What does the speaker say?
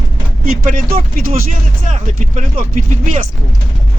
І передок підложили цегли під передок, під підвіску.